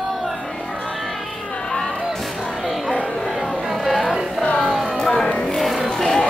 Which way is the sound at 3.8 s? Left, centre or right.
Centre.